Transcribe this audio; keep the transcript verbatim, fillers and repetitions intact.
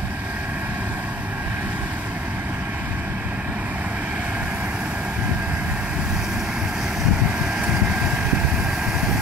(no speech)